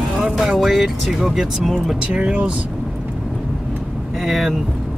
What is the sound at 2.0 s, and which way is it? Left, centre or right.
Speech, right.